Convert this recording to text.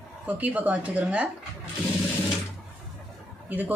கொக்கி பக்கம் வச்சுக்கிறோங்க. இது.